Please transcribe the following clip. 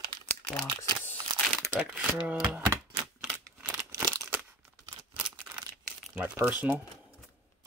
Box of Spectra. My personal.